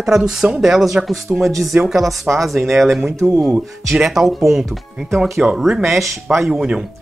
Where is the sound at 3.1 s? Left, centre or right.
Right.